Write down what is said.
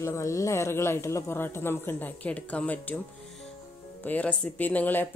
നല്ല എയറുകളായിട്ടുള്ള പൊറോട്ട നമുക്ക് ഉണ്ടാക്കിയെടുക്കാൻ പറ്റും. അപ്പോൾ ഈ റെസിപ്പി നിങ്ങൾ